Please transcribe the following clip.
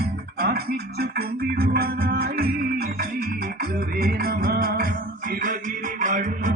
പ്രാർത്ഥിച്ചു കുമ്പിടുവാനായി ശ്രീ ഗുരുവേ നമഃ. ശിവഗിരി വാഴുന്ന.